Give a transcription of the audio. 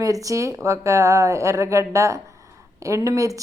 మిర్చి, ఒక ఎర్రగడ్డ, ఎండుమిర్చి.